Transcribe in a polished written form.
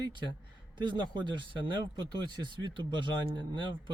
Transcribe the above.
Ти знаходишся не в потоці світу бажання, не в